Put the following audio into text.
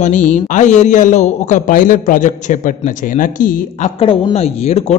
అని ఆ ఏరియాలో ఒక పైలట్ ప్రాజెక్ట్ చేపట్టిన చైనాకి అక్కడ ఉన్న 7 కోట్ల